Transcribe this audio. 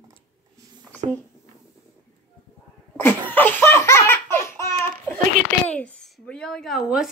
See? Look at this. But you only got one.